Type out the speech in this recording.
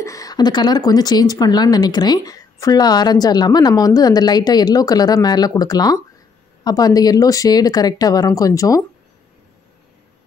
அந்த கலரை கொஞ்சம் சேஞ்ச் பண்ணலான்னு நினைக்கிறேன். ஃபுல்லாக ஆரஞ்சாக இல்லாமல் நம்ம வந்து அந்த லைட்டாக எல்லோ கலராக மேலே கொடுக்கலாம். அப்போ அந்த எல்லோ ஷேடு கரெக்டாக வரும் கொஞ்சம்.